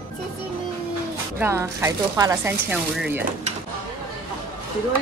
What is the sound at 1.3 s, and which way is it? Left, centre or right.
Speech, centre.